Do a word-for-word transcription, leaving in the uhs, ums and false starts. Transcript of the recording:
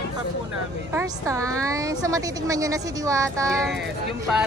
Pa po namin. First time. So matitikman nyo na si Diwata. Yes, yung